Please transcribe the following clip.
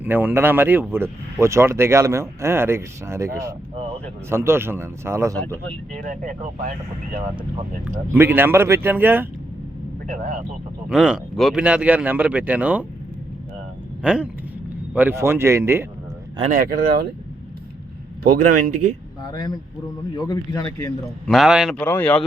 నేను ఉండనా మరి? ఇప్పుడు ఓ చోట దిగాలి మేము. హరే కృష్ణ, హరే కృష్ణ. సంతోషం నాన్న, చాలా సంతోషం. మీకు నెంబర్ పెట్టానుగా, గోపీనాథ్ గారి నెంబర్ పెట్టాను. వారికి ఫోన్ చేయండి. ఆయన ఎక్కడ రావాలి ప్రోగ్రామ్ ఇంటికి? నారాయణపురంలోని యోగ విజ్ఞాన కేంద్రం. నారాయణపురం యోగ.